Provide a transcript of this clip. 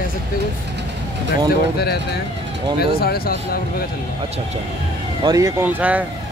कह सकते कुछ, घटते बढ़ते रहते हैं। वैसे 7.5 लाख रुपए का चल रहा है। अच्छा। और ये कौन सा है?